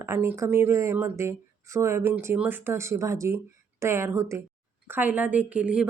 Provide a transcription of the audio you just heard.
आणि कमी वेळेमध्ये सोयाबीनची मस्त अशी भाजी तयार होते. खायला देखील ही.